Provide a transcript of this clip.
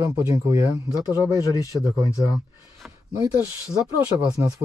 Wam podziękuję za to, że obejrzeliście do końca. No i też zaproszę Was na swój